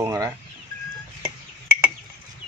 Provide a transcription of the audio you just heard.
Luôn rồi đó.